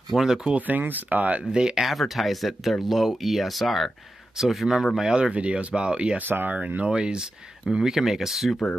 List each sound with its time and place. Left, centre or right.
0.1 s a man's voice: centre
0.6 s speech: right
1.4 s a man's voice: centre
1.9 s a man's voice: centre
5.1 s speech: right
6.1 s speech: right
6.8 s a man's voice: centre